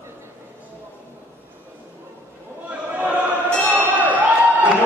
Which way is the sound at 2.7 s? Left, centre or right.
Right.